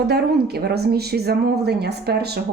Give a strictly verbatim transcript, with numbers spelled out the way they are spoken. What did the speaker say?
Подарунків. Розміщуй замовлення з першого.